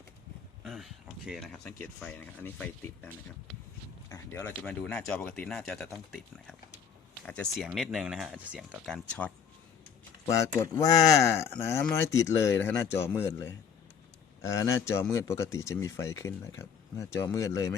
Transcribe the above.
โอเคนะครับ สังเกตไฟนะครับ อันนี้ไฟติดแล้วนะครับ เดี๋ยวเราจะมาดูหน้าจอปกติหน้าจอจะต้องติดนะครับ อาจจะเสี่ยงนิดนึงนะฮะอาจจะเสี่ยงต่อการช็อต ปรากฏว่านะไม่ติดเลยนะฮะหน้าจอมืดเลย หน้าจอมืดปกติจะมีไฟขึ้นนะครับ หน้าจอมืดเลย